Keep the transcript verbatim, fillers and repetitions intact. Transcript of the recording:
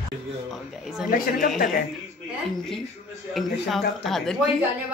और गाइस हम आ गए इलेक्शन कब तक हैं है? इनकी इनके इलेक्शन कब तक है? फादर की।